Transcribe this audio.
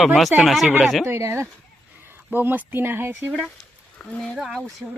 મસ્ત ના સીવડા છે. બહુ મસ્તીના હે સીવડા. અને તો આવું સીવડું.